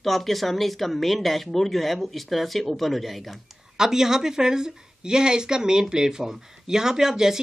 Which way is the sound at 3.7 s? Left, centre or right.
Centre.